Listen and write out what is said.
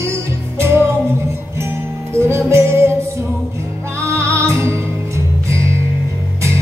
Beautiful, could have been so wrong.